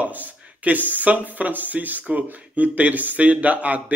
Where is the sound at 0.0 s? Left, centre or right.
Right.